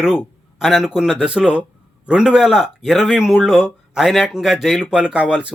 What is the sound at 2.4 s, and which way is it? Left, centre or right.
Speech, centre.